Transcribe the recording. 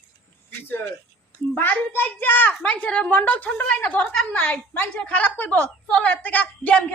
কিসে? বাড়ির কাজ যা, মানুষের মন্ডল ছন্ডল না দরকার নাই, মানুষের খারাপ কইব। চলো, এর থেকে গেম।